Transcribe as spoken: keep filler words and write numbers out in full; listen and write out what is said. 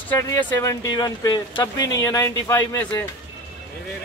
चढ़ रही है सेवेंटी वन पे, तब भी नहीं है नाइन्टी फाइव में से।